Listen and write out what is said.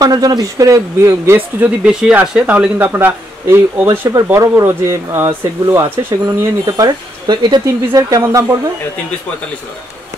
জন্য বিশেষ করে গেস্ট যদি বেশি আসে তাহলে কিন্তু আপনারা এই ওভাল শেপের বড় বড় যে সেটগুলো আছে সেগুলো নিয়ে নিতে পারেন। তো এটা 3 পিসের কেমন দাম পড়বে? এটা 3 পিস 4500 টাকা।